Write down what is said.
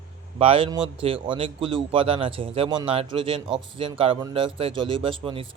বায়ুর মধ্যে অনেকগুলি উপাদান আছে, যেমন nitrogen, oxygen, carbon dioxide, জলীয় বাষ্প।